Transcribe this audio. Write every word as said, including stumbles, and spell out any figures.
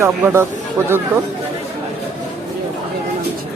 আমঘাটা পর্যন্ত।